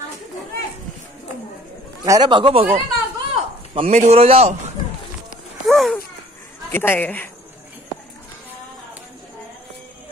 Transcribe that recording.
अरे भगो भगो मम्मी, दूर हो जाओ। कितना है?